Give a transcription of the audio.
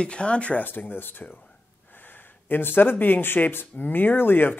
Contrasting this to? Instead of being shapes merely of